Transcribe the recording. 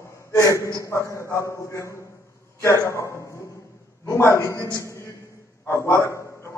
De repente, com uma canetada, o governo quer acabar com tudo, numa linha de que agora é uma